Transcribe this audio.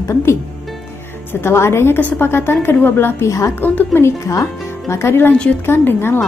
Penting. Setelah adanya kesepakatan kedua belah pihak untuk menikah, maka dilanjutkan dengan